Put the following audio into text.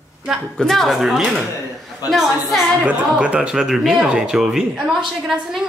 Quando você estiver dormindo? Não, é sério. Enquanto ela estiver dormindo, gente, eu ouvi? Eu não achei graça nenhuma.